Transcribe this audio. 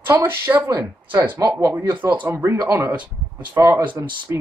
Thomas Shevlin says, Mark, what were your thoughts on Ring of Honor as far as them being